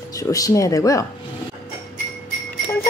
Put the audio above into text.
조심해야 되고요.